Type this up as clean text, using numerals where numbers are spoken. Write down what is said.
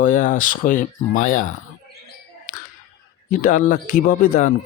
দয়া, মায়া, এটা আল্লাহ কিভাবে দান।